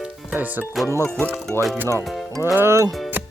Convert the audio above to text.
ไทยสกลมาขุดกอยพี่น้องเบิ่ง